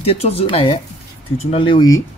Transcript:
Tiết chốt giữ này ấy thì chúng ta lưu ý.